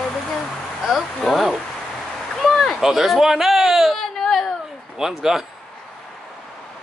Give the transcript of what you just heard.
There they go. Oh, go out. Come on. Oh, there's one. Oh! One's gone.